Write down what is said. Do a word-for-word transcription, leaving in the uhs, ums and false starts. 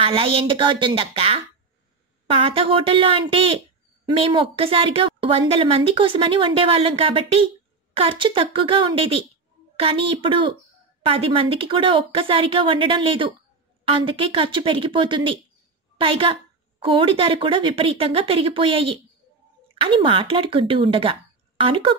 అలా ఎందుకు అవుతుందక్కా? పాత హోటల్లో అంటే మేము ఒక్కసారిగా వందల మంది కోసమని వండేవాళ్ళం కాబట్టి ఖర్చు తక్కువగా ఉండేది. కానీ ఇప్పుడు పది మందికి కూడా ఒక్కసారిగా వండడం లేదు. అందుకే ఖర్చు పెరిగిపోతుంది. పైగా కోడి ధర కూడా విపరీతంగా పెరిగిపోయాయి అని మాట్లాడుకుంటూ ఉండగా అనుకో.